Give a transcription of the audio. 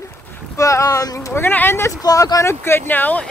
But we're gonna end this vlog on a good note.